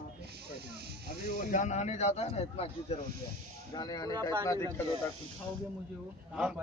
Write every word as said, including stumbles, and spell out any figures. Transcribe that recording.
अभी वो जान आने जाता है ना, इतना कीचड़ हो गया, जाने आने का इतना दिक्कत होता है। दिखाओगे मुझे वो? हाँ।